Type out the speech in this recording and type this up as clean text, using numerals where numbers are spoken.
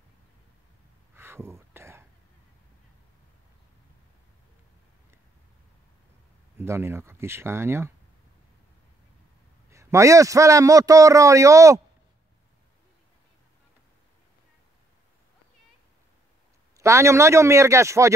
Fú, te. Daninak a kislánya. Ma jössz velem motorral, jó? Lányom, nagyon mérges fagy.